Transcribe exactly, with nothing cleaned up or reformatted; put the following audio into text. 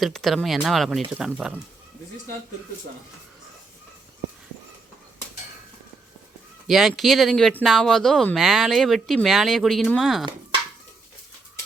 திருட்டுத்தனமாக என்ன வேலை பண்ணிட்டு இருக்கான்னு பாருங்க. This is not திருட்டுத்தனம். ஏன் கீழே இறங்கி வெட்டினா ஆகாதோ? மேலேயே வெட்டி மேலேயே குடிக்கணுமா?